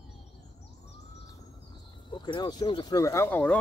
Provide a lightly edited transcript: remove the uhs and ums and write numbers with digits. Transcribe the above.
Fucking hell, as soon as I threw it out, I were